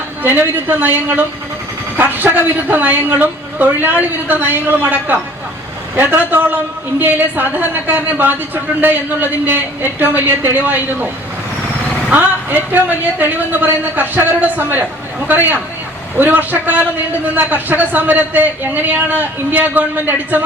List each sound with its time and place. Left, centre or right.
0.2 s a man's voice: right
12.1 s a man's voice: right